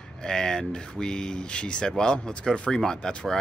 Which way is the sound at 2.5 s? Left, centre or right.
Left.